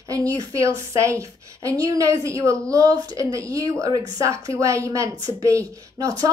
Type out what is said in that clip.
and you feel safe and you know that you are loved and that you are exactly where you're meant to be, not